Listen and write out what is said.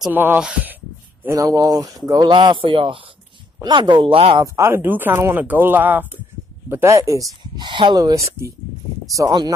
Tomorrow, and I'm gonna go live for y'all. Well, not go live. I do kind of want to go live, but that is hella risky. So I'm not.